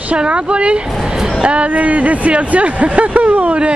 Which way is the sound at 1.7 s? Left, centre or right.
Right.